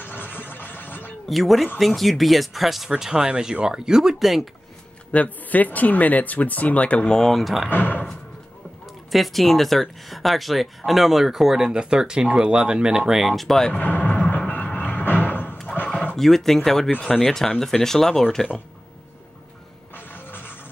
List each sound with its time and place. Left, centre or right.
0.0 s a sound: left
1.2 s speech: centre
5.1 s speech: left
7.2 s speech: centre
7.7 s speech: left
9.1 s speech: centre
13.3 s speech: centre
13.7 s vehicle: left
14.5 s music: left
15.7 s a sound: centre
16.2 s speech: centre
20.0 s music: left